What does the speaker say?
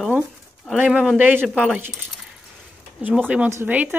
Alleen maar van deze balletjes. Dus mocht iemand het weten.